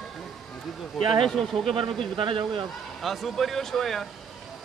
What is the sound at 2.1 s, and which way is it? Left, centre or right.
Speech, right.